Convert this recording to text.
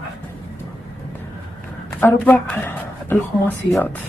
أربع الخماسيات.